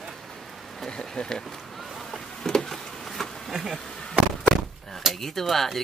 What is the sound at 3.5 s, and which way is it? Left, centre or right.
Speech, centre.